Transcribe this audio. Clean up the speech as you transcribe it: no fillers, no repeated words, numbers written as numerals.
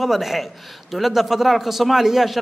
Dhexe. Dowladda Federaalka Soomaaliya.